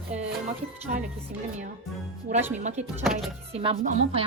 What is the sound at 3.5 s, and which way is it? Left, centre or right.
Speech, centre.